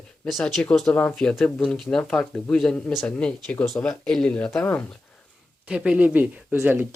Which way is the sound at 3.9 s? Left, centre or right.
Centre.